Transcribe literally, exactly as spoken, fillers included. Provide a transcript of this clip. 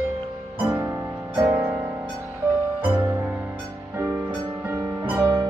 (no speech)